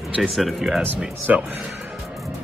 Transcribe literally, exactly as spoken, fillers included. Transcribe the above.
Which I said if you ask me. So.